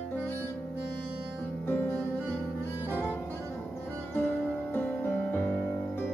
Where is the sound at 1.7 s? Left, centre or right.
Left.